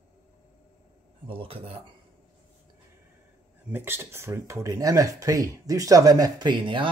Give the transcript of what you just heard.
Have a look at that. Mixed fruit pudding. MFP. They used to have MFP in the